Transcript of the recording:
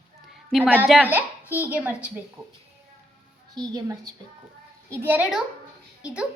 ನಿಮ್ಮ ಅಜ್ಜ. ಅದಾದ್ಮೇಲೆ ಹೀಗೆ ಮರ್ಚಬೇಕು, ಹೀಗೆ ಮರ್ಚಬೇಕು. ಇದೆರಡು ಇದು.